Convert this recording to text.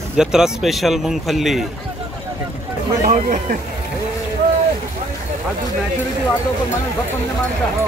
जत्रा स्पेशल मूंगफली। मॅच्युरिटी वातो पण मला सब मानता.